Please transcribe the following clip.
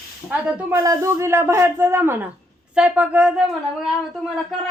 आता तुम्हाला दोघीला बाहेरचा जमाना, स्वयंपाक जमाना, मग आम्ही तुम्हाला करा.